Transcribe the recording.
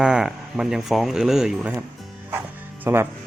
ว่ามันยังฟ้อง error อยู่นะครับ สำหรับ